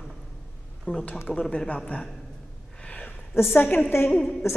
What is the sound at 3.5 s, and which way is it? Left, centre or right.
Speech, left.